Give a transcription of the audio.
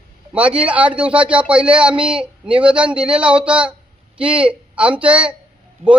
मागील 8 दिवसाच्या पहिले आम्ही निवेदन दिलेलं होतं की आमचे.